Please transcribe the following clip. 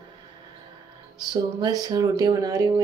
सो बस रोटियाँ बना रही हूँ मैं।